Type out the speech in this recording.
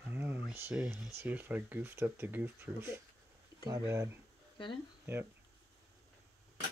Let's see. Let's see if I goofed up the goof proof. My bad. Got it? Yep.